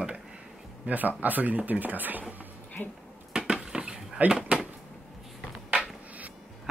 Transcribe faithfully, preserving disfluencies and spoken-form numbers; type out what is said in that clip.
ので、皆さん遊びに行ってみてください。はい。はい。